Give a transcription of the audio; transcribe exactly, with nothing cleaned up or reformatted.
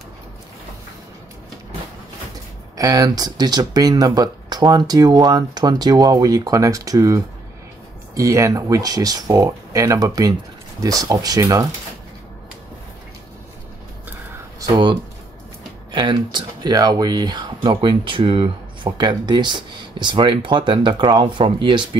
And this is pin number twenty-one, twenty-one we connect to E N, which is for enable pin, this optional. So, and yeah, we not going to forget this. It's very important, the ground from E S P.